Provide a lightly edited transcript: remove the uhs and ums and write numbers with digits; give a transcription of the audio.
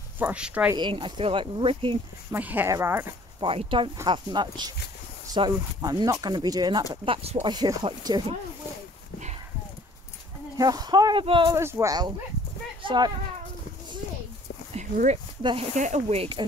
Frustrating. I feel like ripping my hair out, but I don't have much, so I'm not going to be doing that, but that's what I feel like doing. You're horrible as well. So get a wig and